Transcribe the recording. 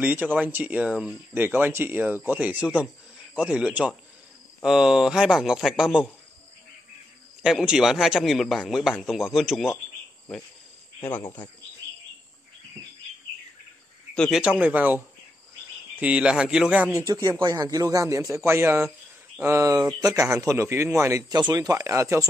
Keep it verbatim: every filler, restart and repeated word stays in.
Lý cho các anh chị để các anh chị có thể sưu tầm, có thể lựa chọn. Ờ, hai bảng ngọc thạch ba màu. Em cũng chỉ bán hai trăm nghìn một bảng, mỗi bảng tầm khoảng hơn chục ngọn. Đấy, hai bảng ngọc thạch. Từ phía trong này vào thì là hàng kg, nhưng trước khi em quay hàng kg thì em sẽ quay uh, uh, tất cả hàng thuần ở phía bên ngoài này theo số điện thoại, à, theo số.